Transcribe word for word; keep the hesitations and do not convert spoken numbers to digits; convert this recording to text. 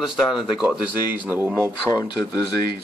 Understand that they got a disease and they were more prone to disease.